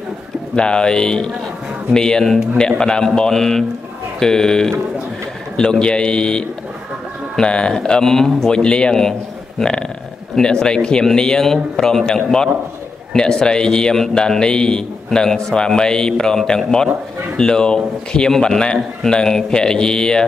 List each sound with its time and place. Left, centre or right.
0.6 s a man's voice: centre